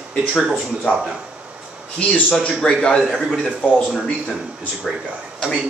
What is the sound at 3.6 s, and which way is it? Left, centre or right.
Speech, left.